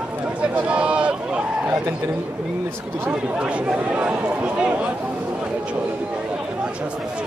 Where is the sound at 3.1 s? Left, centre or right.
Centre.